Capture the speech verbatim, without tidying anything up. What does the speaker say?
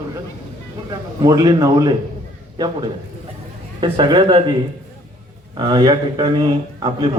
मुरली नवले या पुढे. हे सगळ्यात आधी अं, या ठिकाणी आपली.